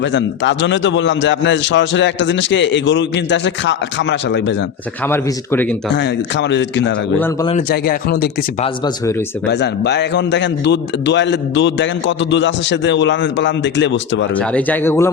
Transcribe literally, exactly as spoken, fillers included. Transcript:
ভাইজান তার জন্যই তো বললাম যে আপনি সরাসরি একটা জিনিসকে এই গরু কিনতে আসলে খামার আসা লাগবে ভাইজান। আচ্ছা, খামার ভিজিট করে কিনতে হবে। হ্যাঁ, খামার ভিজিট কিনা লাগবে। উলান পালানের জায়গা এখনো দেখতেছি বাজ বাজ হয়ে রয়েছে ভাই। ভাইজান ভাই এখন দেখেন দুধ দোয়াইলে দুধ দেখেন কত দুধ আছে, সেটা উলান পালান দেখলে বুঝতে পারবে। আচ্ছা, আর এই জায়গাগুলো।